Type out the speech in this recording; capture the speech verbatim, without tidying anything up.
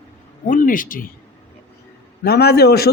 উনিশটি। নামাজে ওষুধ।